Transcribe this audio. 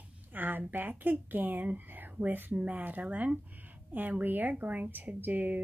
I'm back again with Madilynn, and we are going to do